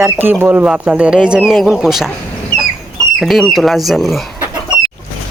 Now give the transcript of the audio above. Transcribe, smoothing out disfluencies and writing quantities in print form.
আর কি বলবো আপনাদের, এই জন্য এগুলো পোষা ডিম তোলার জন্যে।